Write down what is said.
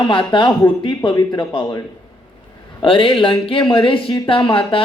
माता होती पवित्र पावन. अरे लंकेमध्ये सीता माता.